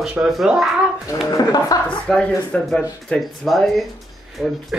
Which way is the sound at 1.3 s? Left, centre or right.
Left.